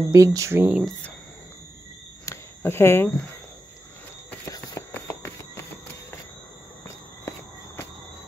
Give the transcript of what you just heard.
Big dreams. Okay.